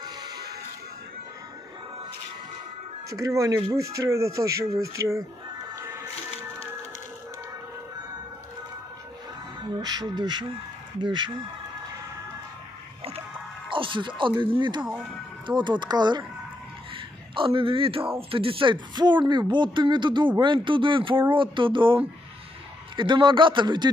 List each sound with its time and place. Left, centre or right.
3.1 s speech: right
5.8 s music: right
9.7 s speech: right
13.7 s music: right
14.6 s speech: right
16.9 s speech: right